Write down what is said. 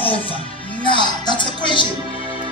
Na? That's a question.